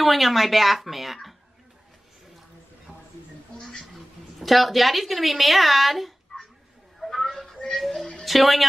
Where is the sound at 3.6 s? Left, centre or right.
Centre.